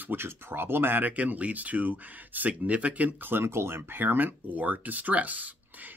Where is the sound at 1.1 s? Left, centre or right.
Right.